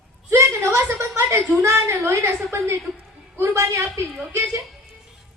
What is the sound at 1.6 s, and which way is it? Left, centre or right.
A woman's voice, right.